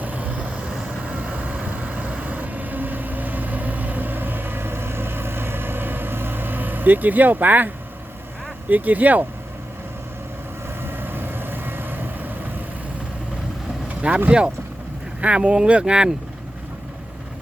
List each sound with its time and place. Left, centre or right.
0.0 s vehicle: right
8.7 s speech: right
10.8 s vehicle: right
14.3 s speech: centre